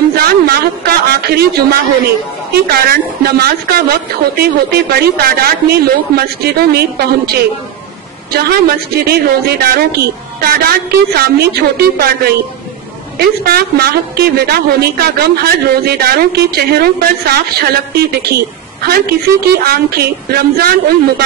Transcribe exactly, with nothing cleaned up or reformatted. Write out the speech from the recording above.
रमज़ान माह का आखिरी जुमा होने के कारण नमाज का वक्त होते होते बड़ी तादाद में लोग मस्जिदों में पहुंचे, जहां मस्जिदें रोजेदारों की तादाद के सामने छोटी पड़ गई। इस पाक माह के विदा होने का गम हर रोजेदारों के चेहरों पर साफ झलकती दिखी। हर किसी की आंखें रमज़ान उल मुबारक।